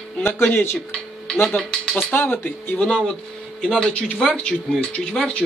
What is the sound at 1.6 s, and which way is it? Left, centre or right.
Speech, centre.